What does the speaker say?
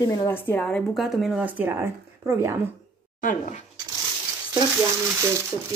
Meno da stirare, bucato meno da stirare. Proviamo. Allora, strappiamo un pezzo.